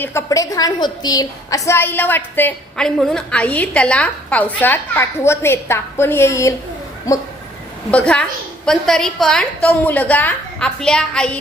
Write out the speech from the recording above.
कपडे घाण होतील असं आईला वाटतंय आणि म्हणून आई त्याला पावसात पाठवत नाही, ताप पण येईल. मग बघा, पण तरी पण तो मुलगा आपल्या आई.